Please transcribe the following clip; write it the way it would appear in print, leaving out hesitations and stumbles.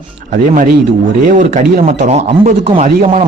அதே மாதிரி இது ஒரே ஒரு கடியில மாத்திரம் 50க்கும் அதிகமான